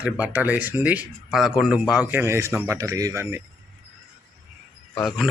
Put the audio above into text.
బట్టలు వేసింది 11 బావుకే వేసినాం బట్టలు ఇవన్నీ. 11.